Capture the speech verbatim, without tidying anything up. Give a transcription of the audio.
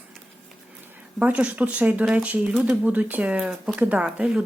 Бачу, що тут ще й, до речі, і люди будуть покидати. Люди.